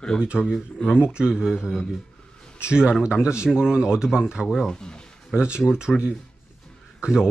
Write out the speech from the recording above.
여기 저기 면목주유소에서 여기 주유하는 거 남자친구는 어드방 타고요. 여자친구는 둘이. 근데.